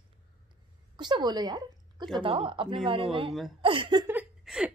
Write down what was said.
कुछ तो बोलो यार, कुछ बताओ अपने बारे में।